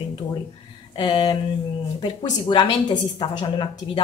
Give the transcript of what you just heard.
Genitori. Per cui sicuramente si sta facendo un'attività.